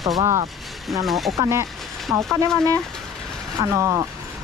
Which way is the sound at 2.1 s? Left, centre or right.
Right.